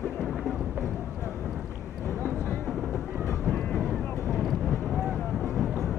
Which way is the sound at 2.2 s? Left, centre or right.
Left.